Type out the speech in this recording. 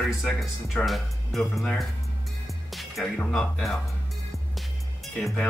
30 seconds and try to go from there. Gotta get them knocked out. 10 pounds.